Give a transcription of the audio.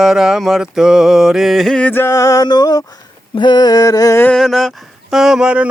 আমার তরি জানো ভেরে না আমার।